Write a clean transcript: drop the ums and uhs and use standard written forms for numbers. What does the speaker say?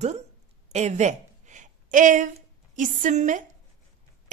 Eve. Ev isim mi?